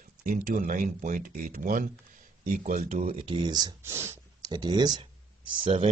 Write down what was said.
into 9.81 equal to it is 7.